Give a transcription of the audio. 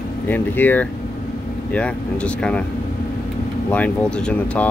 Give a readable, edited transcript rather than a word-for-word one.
Into here, yeah, and just kind of line voltage in the top.